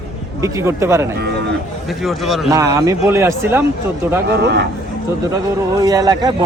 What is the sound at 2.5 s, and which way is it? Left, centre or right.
Speech, centre.